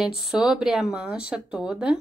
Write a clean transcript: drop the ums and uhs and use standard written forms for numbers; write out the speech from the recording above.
Gente, sobre a mancha toda.